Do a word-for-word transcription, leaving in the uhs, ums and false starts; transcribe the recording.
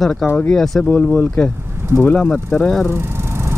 धड़काओगी ऐसे बोल बोल के, भूला मत करो यार।